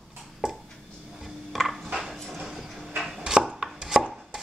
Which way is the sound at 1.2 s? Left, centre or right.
Centre.